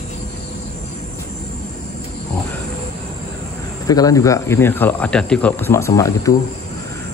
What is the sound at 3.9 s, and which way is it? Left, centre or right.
A man's voice, centre.